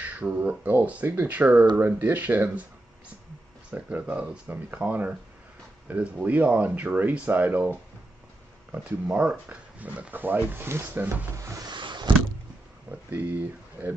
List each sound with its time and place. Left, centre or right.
0.0 s speech: centre
3.7 s speech: centre
8.7 s speech: centre
11.3 s a sound: right
11.7 s vehicle: right
13.1 s speech: right